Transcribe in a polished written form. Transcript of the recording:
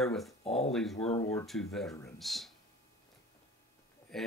With all these World War II veterans.